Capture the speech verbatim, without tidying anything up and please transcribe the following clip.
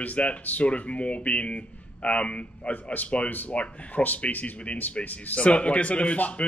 Has that sort of more been, um, I, I suppose, like cross species within species? So, like, like So, okay, so the birds,